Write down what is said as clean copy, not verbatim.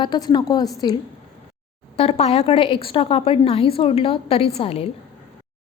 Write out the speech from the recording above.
नको असतील तर पायाकडे एक्स्ट्रा कापड नाही सोडलं तरी चालेल.